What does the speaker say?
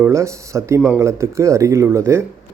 உள்ள சத்தியமங்கலத்துக்கு அருகில் உள்ளது.